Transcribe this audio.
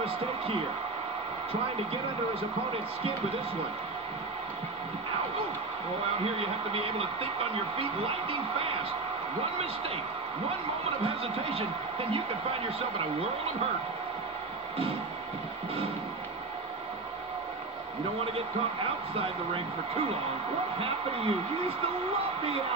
Mistake here. Trying to get under his opponent's skin with this one. Ow. Oh, out here you have to be able to think on your feet lightning fast. One mistake, one moment of hesitation, and you can find yourself in a world of hurt. You don't want to get caught outside the ring for too long. What happened to you? You used to love being out.